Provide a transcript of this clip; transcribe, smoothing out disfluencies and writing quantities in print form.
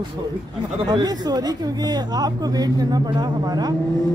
हमें सॉरी क्योंकि आपको वेट करना पड़ा हमारा।